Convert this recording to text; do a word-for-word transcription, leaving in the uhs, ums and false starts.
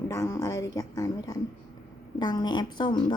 ดังอะไรอีกอะอ่านไม่ทัน ดังในแอปส้ม